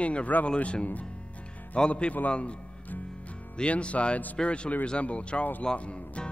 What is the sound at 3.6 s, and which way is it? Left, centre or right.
Speech, left.